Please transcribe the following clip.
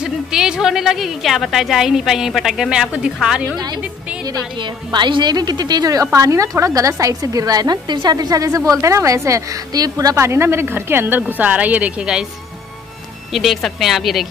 इतनी तेज होने लगी कि क्या बताए, जा ही नहीं पाई, यहीं पटक गए। मैं आपको दिखा रही हूँ कितनी तेज ये देखिए बारिश देख रही कितनी तेज हो रही है, और पानी ना थोड़ा गलत साइड से गिर रहा है ना, तिरछा तिरछा जैसे बोलते हैं ना वैसे। तो ये पूरा पानी ना मेरे घर के अंदर घुसा आ रहा है। ये देखिए गाइस, ये देख सकते हैं आप, ये देखिए।